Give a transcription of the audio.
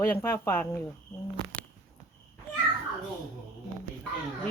ยังผ้าฟางอยู่